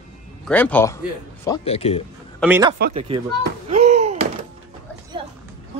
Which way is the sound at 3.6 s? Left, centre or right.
Centre.